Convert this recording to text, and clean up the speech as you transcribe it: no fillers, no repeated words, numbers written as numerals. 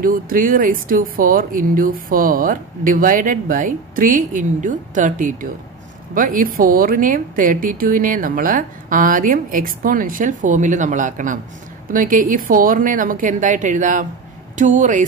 3 raise to 4 into 4 divided by 3 into 32. അപ്പോൾ ഈ ഫോറിനെയും 32-നെയും നമ്മൾ ആദ്യം എക്സ്പോണൻഷ്യൽ ഫോമിൽ നമ്മളാക്കണം. അപ്പോൾ നോക്കിയാൽ, ഈ ഫോറിനെ നമുക്ക് എന്തായിട്ട് എഴുതാം? 2 റേസ്